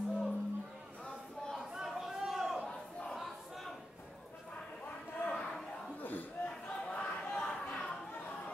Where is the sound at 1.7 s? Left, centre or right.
Centre.